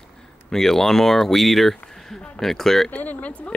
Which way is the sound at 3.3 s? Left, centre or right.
Left.